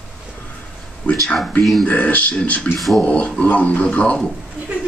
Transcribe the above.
Which had been there since before long ago.